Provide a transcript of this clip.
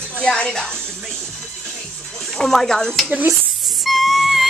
Yeah, I need that. Oh my god, this is gonna be sick.